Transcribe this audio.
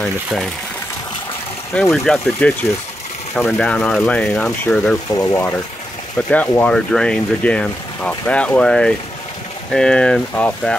Kind of thing. And we've got the ditches coming down our lane. I'm sure they're full of water. But that water drains again off that way and off that.